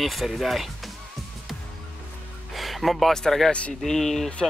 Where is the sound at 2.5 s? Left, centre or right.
Centre.